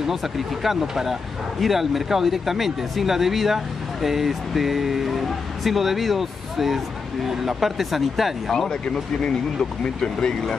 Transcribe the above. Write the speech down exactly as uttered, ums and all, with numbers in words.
No sacrificando para ir al mercado directamente, sin la debida, este, sin lo debido, este, la parte sanitaria, ¿no? Ahora que no tienen ningún documento en regla.